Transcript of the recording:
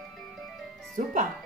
Super.